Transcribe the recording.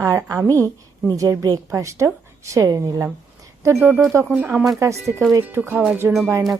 আর আমি নিজের ব্রেকফাস্টটাও সেরে নিলাম। তো ডোডো তখন আমার কাছ থেকেও একটু খাওয়ার জন্য বায়না।